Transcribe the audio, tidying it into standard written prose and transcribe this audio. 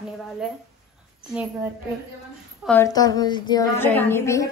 आने वाले हैं अपने घर पे, और तनुज दी और जैनी भी।